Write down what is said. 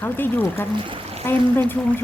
เขาจะอยู่กันเต็มเป็นชุมช